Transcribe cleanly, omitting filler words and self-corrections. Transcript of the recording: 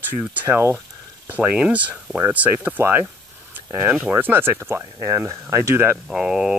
To tell planes where it's safe to fly and where it's not safe to fly. And I do that all